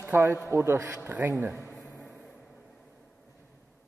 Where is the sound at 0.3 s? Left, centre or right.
Right.